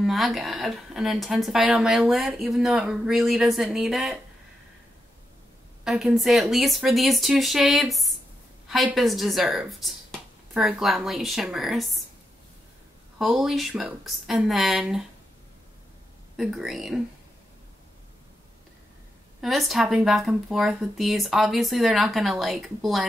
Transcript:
My God. And intensify it on my lid, even though it really doesn't need it. I can say at least for these two shades, hype is deserved for Glamlite Shimmers. Holy smokes. And then the green. I'm just tapping back and forth with these. Obviously, they're not gonna like blend